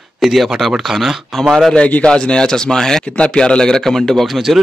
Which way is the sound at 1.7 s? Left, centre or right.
Centre.